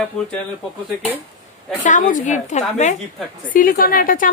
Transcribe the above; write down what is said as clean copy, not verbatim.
চ্যানেলের পক্ষ থেকে চামচ গিফট থাকবে, সিলিকনের একটা।